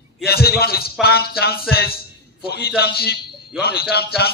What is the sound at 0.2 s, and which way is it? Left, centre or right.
A man's voice, left.